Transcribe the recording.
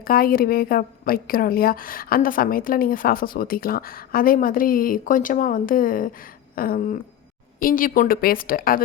காய்கறி வேக வைக்கிறோம் இல்லையா, அந்த சமயத்தில் நீங்கள் சாசஸ் ஊற்றிக்கலாம். அதே மாதிரி கொஞ்சமாக வந்து இஞ்சி பூண்டு பேஸ்ட்டு அது.